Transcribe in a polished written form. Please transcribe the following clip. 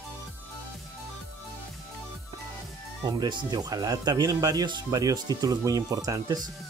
Hombres de hojalata. Vienen varios títulos muy importantes.